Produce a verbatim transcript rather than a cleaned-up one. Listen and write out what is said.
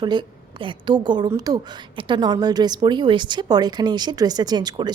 আসলে এত গরম তো একটা নর্মাল ড্রেস পরেই ও এসছে, পরে এখানে এসে ড্রেসটা চেঞ্জ করে।